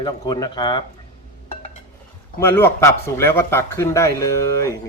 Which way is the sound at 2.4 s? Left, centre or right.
Centre.